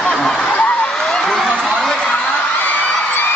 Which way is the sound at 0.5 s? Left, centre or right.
Left.